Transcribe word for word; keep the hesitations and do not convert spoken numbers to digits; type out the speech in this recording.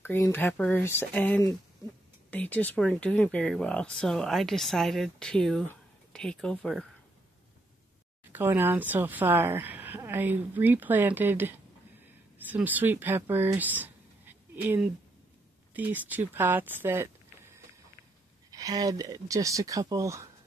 green peppers, and they just weren't doing very well. So I decided to take over. Going on so far, I replanted some sweet peppers in these two pots that had just a couple.